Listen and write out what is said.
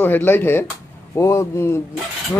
Headlight है वो।